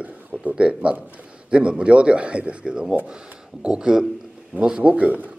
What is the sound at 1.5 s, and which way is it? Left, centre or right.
Speech, right.